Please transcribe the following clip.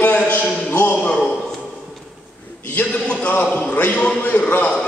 Першим номером є депутатом районної ради.